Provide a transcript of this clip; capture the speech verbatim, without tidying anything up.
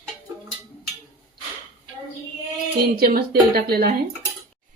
तीन चमच तेल टाकलेलं आहे.